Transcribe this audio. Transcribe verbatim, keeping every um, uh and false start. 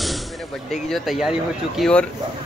मेरे बर्थडे की जो तैयारी हो चुकी है और।